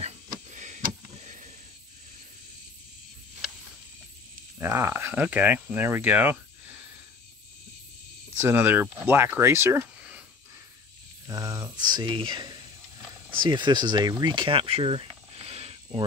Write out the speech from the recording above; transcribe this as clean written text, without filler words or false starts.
Ah, okay, there we go. It's another black racer. Let's see if this is a recapture or